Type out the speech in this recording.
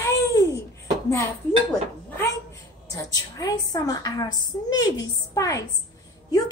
Hey, now if you would like to try some of our Sneevy Spice, you